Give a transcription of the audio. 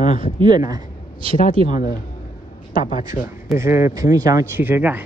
越南其他地方的大巴车。这是凭祥汽车站。